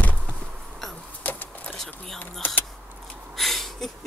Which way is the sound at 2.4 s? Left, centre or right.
Left.